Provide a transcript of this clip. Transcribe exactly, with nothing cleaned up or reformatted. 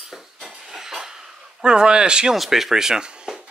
We're gonna run out of ceiling space pretty soon.